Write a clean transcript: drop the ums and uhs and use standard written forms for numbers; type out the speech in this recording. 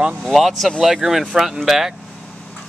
Lots of legroom in front and back.